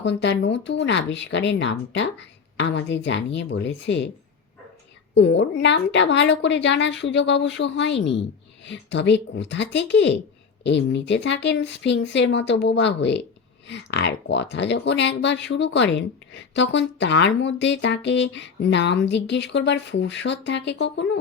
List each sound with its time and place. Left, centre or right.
0.0 s speech: left
5.1 s speech: left